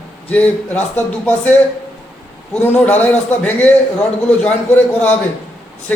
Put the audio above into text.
যে রাস্তার দুপাশে পুরনো ঢালাই রাস্তা ভেঙে রডগুলো জয়েন করে করা হবে।